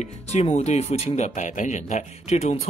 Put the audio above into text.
继母对父亲的百般忍耐，这种错。